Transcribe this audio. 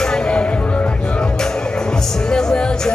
See the world.